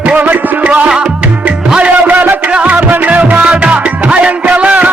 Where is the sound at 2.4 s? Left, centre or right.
Right.